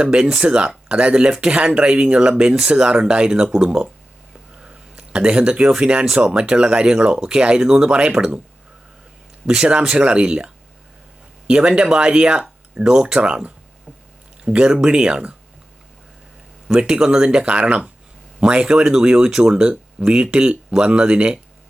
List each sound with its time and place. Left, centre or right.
0.0 s speech: centre
9.5 s speech: centre
16.6 s speech: centre